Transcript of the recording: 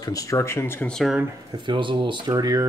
Construction's concerned, it feels a little sturdier.